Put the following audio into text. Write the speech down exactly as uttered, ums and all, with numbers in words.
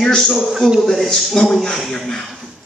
You're so full that it's flowing out of your mouth.